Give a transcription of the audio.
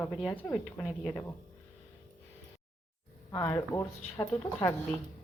Strawberry আছে, ওইটুকুনি দিয়ে দেবো। আর ওর ছাতু তো থাকবেই।